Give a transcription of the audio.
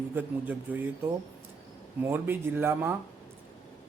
વિગત મુજબ જોઈએ તો મોરબી જિલ્લામાં.